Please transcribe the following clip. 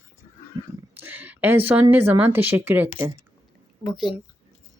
En son ne zaman teşekkür ettin? Bugün.